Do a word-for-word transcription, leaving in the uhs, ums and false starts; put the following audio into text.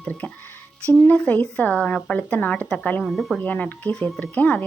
சேர்த்துருக்கேன். சின்ன சைஸ் பழுத்த நாட்டு தக்காளியும் வந்து பொடியாக நறுக்கி சேர்த்துருக்கேன். அதையும்.